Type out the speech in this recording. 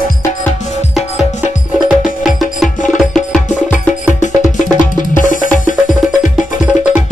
(no speech)